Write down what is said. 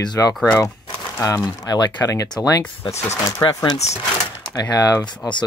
Use Velcro. I like cutting it to length. That's just my preference. I have also